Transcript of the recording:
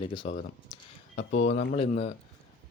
സ്വാഗതം. അപ്പോൾ നമ്മളിന്ന്